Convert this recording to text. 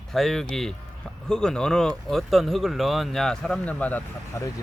다육이 흙은 어떤 흙을 넣었냐 사람들마다 다 다르지.